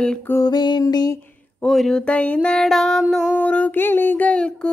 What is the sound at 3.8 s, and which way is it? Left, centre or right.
Speech, left.